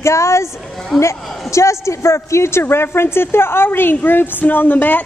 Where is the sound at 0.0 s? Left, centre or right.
Left.